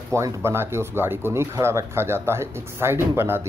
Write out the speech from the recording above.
Point बना के उस गाड़ी को नहीं खड़ा रखा जाता है, एक साइडिंग बना दी।